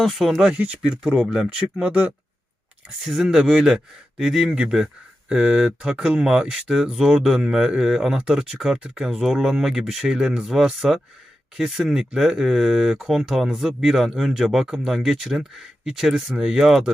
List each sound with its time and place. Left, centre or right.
0.0 s speech: centre
0.5 s speech: right
1.0 s speech: centre
3.0 s speech: centre